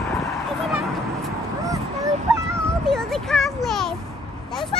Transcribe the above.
Look, those where all the other cars live. Those